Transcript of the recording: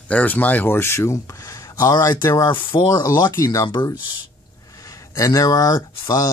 There's my horseshoe. All right, there are 4 lucky numbers, and there are 5.